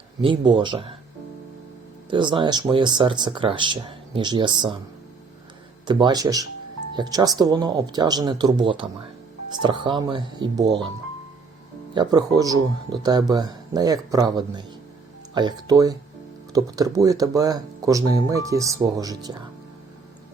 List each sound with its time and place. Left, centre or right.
0.2 s speech: centre
2.0 s speech: centre
5.8 s speech: centre
11.9 s speech: centre